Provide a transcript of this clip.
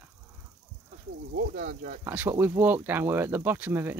That's what we've walked down, Jack. That's what we've walked down. We're at the bottom of it.